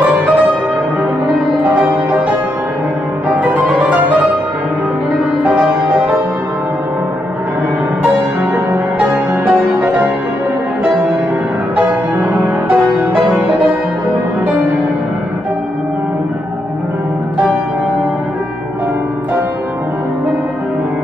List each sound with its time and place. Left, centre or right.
9.0 s music: right
12.6 s music: right